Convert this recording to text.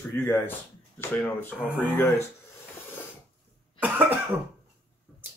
For you guys. Just so you know, it's all for you guys.